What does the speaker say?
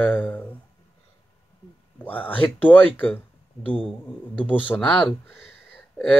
A retórica do Bolsonaro.